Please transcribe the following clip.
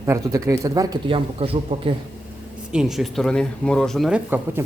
Зараз тут закриються дверки, то я вам покажу поки з іншої сторони морожену рибку, а потім.